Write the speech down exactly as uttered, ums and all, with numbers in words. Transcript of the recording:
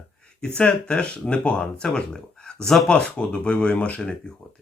І це теж непогано, це важливо. Запас ходу бойової машини піхоти.